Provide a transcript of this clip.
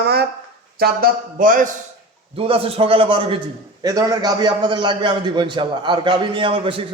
আমার 4 দাঁত বয়স, দুধ আছে সকালে 12 কেজি। এ ধরনের গাভী আপনাদের লাগবে, আমি দিব ইনশাল্লাহ। আর গাভী নিয়ে আমার বেশি।